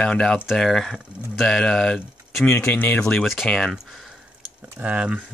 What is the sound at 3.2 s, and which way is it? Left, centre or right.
Speech, centre.